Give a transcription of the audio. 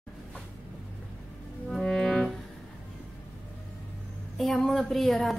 Я Муна Прия.